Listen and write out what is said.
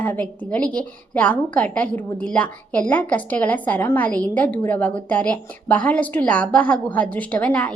ವ್ಯಕ್ತಿಗಳಿಗೆ ರಾಹುಕಾಟ ಇರುವುದಿಲ್ಲ. ಎಲ್ಲ ಕಷ್ಟಗಳ ಸರಮಾಲೆಯಿಂದ ದೂರವಾಗುತ್ತಾರೆ. ಬಹಳಷ್ಟು ಲಾಭ ಹಾಗೂ ಅದೃಷ್ಟವನ್ನು.